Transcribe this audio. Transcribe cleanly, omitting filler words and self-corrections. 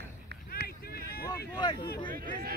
Come on, boys.